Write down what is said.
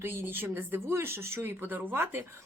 Її нічим не здивуєш, що їй подарувати.